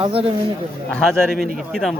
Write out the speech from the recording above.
হাজারে মিনিকেট। হাজারে মিনিকেট কি দাম?